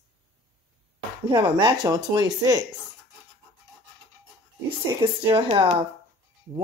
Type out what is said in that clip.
We have a match on 26. These tickets still have